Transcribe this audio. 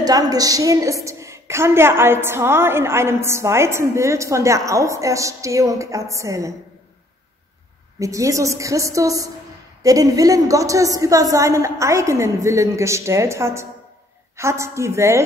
Dann geschehen ist, kann der Altar in einem zweiten Bild von der Auferstehung erzählen. Mit Jesus Christus, der den Willen Gottes über seinen eigenen Willen gestellt hat, hat die Welt